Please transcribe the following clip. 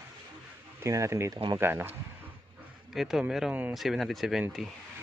Tingnan natin dito kung magkano. Ito, merong 770.